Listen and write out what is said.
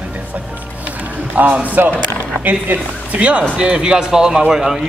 Dance like this. So it's to be honest, if you guys follow my work, I don't. You